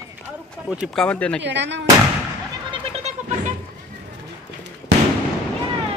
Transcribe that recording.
वो चिपका मत देना। टेढ़ा ना हो। देखो, देखो, बिट्टू, देखो, ऊपर देख।